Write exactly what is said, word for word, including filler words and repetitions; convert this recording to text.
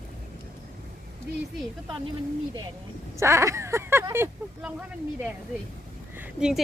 ดีสิ ก็ตอนนี้มันมีแดดไง ใช่ ลองให้มันมีแดดสิ จริงๆ